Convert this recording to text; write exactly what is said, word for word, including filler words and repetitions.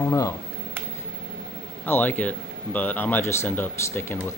Don't know. I like it, but I might just end up sticking with